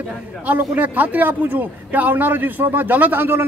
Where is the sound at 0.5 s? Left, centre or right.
Right.